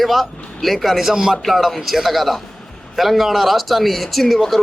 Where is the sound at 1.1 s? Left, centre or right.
Centre.